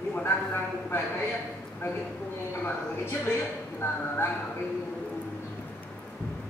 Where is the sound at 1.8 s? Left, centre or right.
Left.